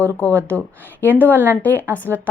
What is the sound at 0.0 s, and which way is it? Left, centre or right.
A woman's voice, left.